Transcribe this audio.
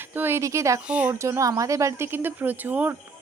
তো এদিকে দেখো ওর জন্য আমাদের বাড়িতে কিন্তু প্রচুর।